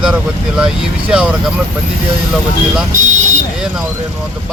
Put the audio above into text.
ಗೊತ್ತಿಲ್ಲ. ಈ ವಿಷಯ ಅವರ ಗಮನಕ್ಕೆ ಬಂದಿದೆಯೋ ಇಲ್ಲೋ ಗೊತ್ತಿಲ್ಲ. ಏನು ಅವರೇನು ಒಂದು.